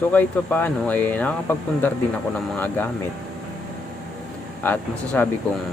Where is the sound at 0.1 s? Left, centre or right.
Centre.